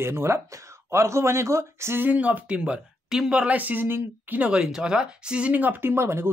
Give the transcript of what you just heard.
हेर्नु होला। अर्को भनेको seasoning of timber. टिम्बरलाई seasoning किन गरिन्छ अथवा seasoning of timber भनेको।